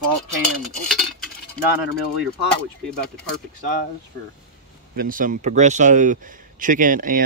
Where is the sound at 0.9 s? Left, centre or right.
Centre.